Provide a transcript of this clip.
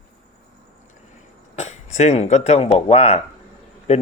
ซึ่งก็ต้องบอกว่า